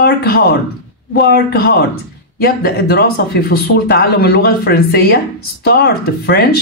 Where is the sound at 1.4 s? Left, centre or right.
Left.